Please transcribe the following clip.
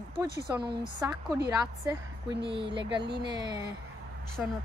Poi ci sono un sacco di razze, quindi le galline, ci sono.